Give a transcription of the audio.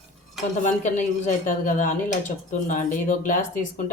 కొంతమంది కన్నా యూజ్ అవుతుంది కదా అని ఇలా చెప్తున్నా అండి. ఇది ఒక గ్లాస్ తీసుకుంటే.